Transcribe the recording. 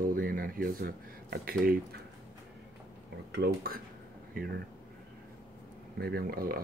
Clothing, and he has a cape or a cloak here. Maybe I'll